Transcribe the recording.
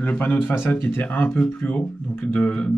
Le panneau de façade qui était un peu plus haut, donc de